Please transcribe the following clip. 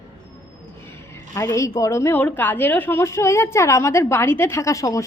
আর এই গরমে ওর কাজেরও সমস্যা হয়ে যাচ্ছে, আর আমাদের বাড়িতে থাকার সমস্যা।